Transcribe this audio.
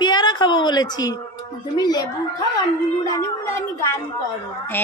পেয়ারা খাবো বলেছি। তুমি লেবু খাও আর নিমুড়ানি মুড়ানি গান করো।